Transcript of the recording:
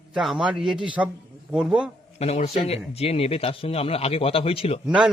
তা আমার ইয়েটি সব করবো। মানে ওর সঙ্গে যে নেবে তার সঙ্গে আপনার আগে কথা হয়েছিল? না।